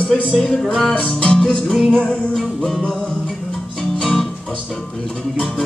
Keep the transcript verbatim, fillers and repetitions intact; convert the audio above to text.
They say the grass is greener, what about us? Cross that bridge when we get there.